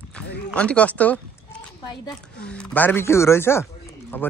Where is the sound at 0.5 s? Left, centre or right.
Centre.